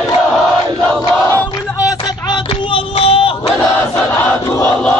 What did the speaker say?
إله إلا الله. والأسد عدو الله، والأسد عدو الله.